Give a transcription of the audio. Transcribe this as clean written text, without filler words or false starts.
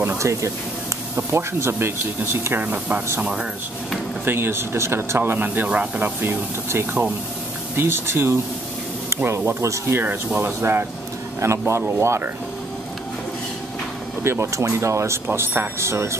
Want to take it. The portions are big, so you can see Karen left back some of hers. The thing is, you just got to tell them and they'll wrap it up for you to take home. These two, well, what was here as well as that, and a bottle of water. It'll be about $20 plus tax, so it's